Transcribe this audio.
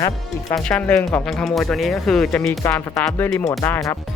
ครับอีกฟังก์ชันหนึ่งของการขโมยตัวนี้ก็คือจะมีการสตาร์ทด้วยรีโมทได้นะครับ